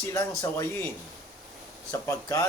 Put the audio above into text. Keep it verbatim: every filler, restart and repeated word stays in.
Silang sawayin, sapagkat.